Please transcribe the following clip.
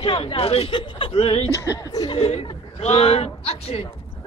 Ready? 3, 2, 1, action.